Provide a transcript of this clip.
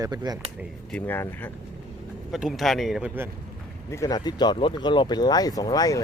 เพื่อนๆนี่ทีมงานฮะ ปทุมธานีนะเพื่อนๆนี่ขนาดที่จอดรถนี่ก็รอเป็นไร่สองไร่เลย